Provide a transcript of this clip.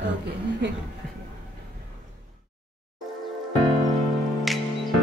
Okay.